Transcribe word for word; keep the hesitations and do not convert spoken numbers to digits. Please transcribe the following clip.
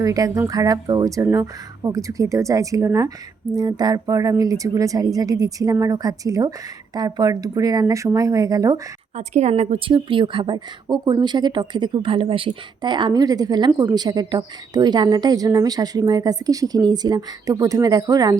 শরীরটা একদম খারাপ, ওই জন্য ও কিছু খেতেও চাইছিল না। তারপর আমি লিচুগুলো ছাড়িয়ে ছাড়িয়ে দিচ্ছিলাম আর ও খাচ্ছিল। তারপর দুপুরে রান্নার সময় হয়ে গেল। আজকে রান্না করছি ওর প্রিয় খাবার। ও কলমি শাকের টক খেতে খুব ভালোবাসে, তাই আমিও রেঁধে ফেললাম কলমি শাকের টক। তো এই রান্নাটা এই জন্য আমি শাশুড়ি মায়ের কাছ থেকে শিখে নিয়েছিলাম। তো প্রথমে দেখো রান্না।